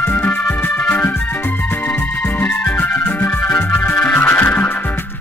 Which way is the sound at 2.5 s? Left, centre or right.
Left.